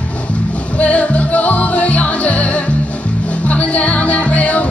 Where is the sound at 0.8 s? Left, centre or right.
Left.